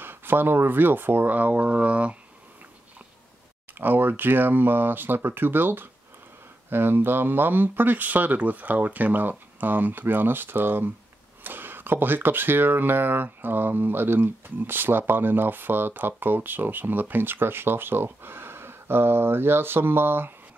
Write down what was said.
Final reveal for our GM Sniper 2 build, and I'm pretty excited with how it came out, to be honest. A couple hiccups here and there. I didn't slap on enough top coat, so some of the paint scratched off. So yeah, some.